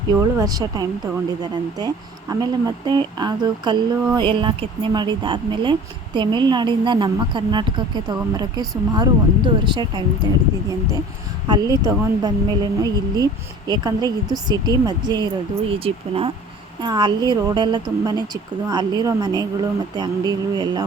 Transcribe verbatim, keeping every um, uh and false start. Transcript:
ಏಳು ವರ್ಷ ಟೈಮ್ ತೊಗೊಂಡಿದ್ದಾರಂತೆ. ಆಮೇಲೆ ಮತ್ತೆ ಅದು ಕಲ್ಲು ಎಲ್ಲ ಕೆತ್ತನೆ ಮಾಡಿದ್ದಾದಮೇಲೆ ತಮಿಳ್ನಾಡಿಂದ ನಮ್ಮ ಕರ್ನಾಟಕಕ್ಕೆ ತೊಗೊಂಬರೋಕ್ಕೆ ಸುಮಾರು ಒಂದು ವರ್ಷ ಟೈಮ್ ಹಿಡ್ದಿದೆಯಂತೆ. ಅಲ್ಲಿ ತೊಗೊಂಡು ಬಂದಮೇಲೆನೂ ಇಲ್ಲಿ, ಏಕೆಂದರೆ ಇದು ಸಿಟಿ ಮಧ್ಯೆ ಇರೋದು ಈಜಿಪ್ಟ್ನ, ಅಲ್ಲಿ ರೋಡೆಲ್ಲ ತುಂಬಾ ಚಿಕ್ಕದು, ಅಲ್ಲಿರೋ ಮನೆಗಳು ಮತ್ತು ಅಂಗಡಿಗಳು ಎಲ್ಲ.